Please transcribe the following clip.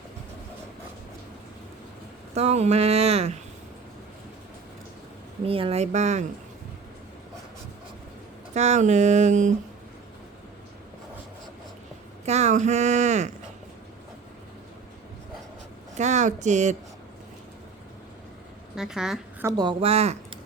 ต้องมา มีอะไรบ้าง 91 95 97 นะคะ เขาบอกว่า